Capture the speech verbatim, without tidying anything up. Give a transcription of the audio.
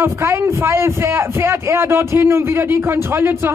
Auf keinen Fall fährt er dorthin, um wieder die Kontrolle zu